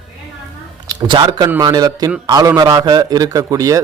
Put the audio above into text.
ஜார்க்கண்ட் மாநிலத்தின் ஆளுநராக இருக்கக்கூடிய